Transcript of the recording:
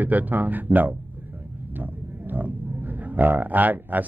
At that time? No. No. I